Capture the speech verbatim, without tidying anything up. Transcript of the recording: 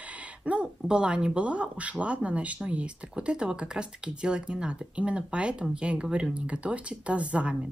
Ну, была не была, уж ладно, начну есть. Так вот этого как раз-таки делать не надо. Именно поэтому я и говорю, не готовьте тазами.